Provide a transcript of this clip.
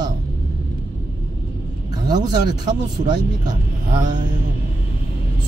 강화군수 안에 타면 수라입니까? 아이고.